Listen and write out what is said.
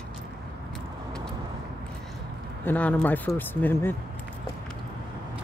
And honor my First Amendment.